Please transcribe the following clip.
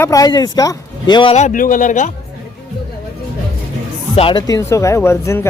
क्या प्राइस है इसका? ये वाला ब्लू कलर का 350 का है, वर्जिन का.